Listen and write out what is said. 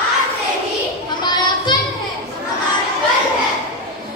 हमारा कल है।